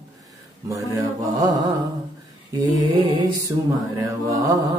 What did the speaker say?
மறவா இயேசு மறவா.